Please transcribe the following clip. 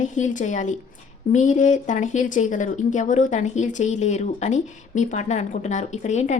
Heal చేయాలి. మీరే తనని హీల్ చేయగలరు, ఇంకెవరూ తనని హీల్ చేయలేరు అని మీ పార్ట్నర్ అనుకుంటున్నారు. ఇక్కడ ఏంటంటే